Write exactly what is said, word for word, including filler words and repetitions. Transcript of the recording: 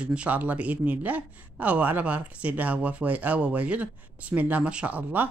ان شاء الله بإذن الله. أو على بركة الله هو هو واجد، بسم الله ما شاء الله.